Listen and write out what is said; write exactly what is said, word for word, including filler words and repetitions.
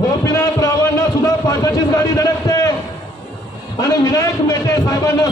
गोपीनाथ रावांना सुद्धा पाटाचीच गाडी धडकते आणि विनायक मेटे साहेबांना.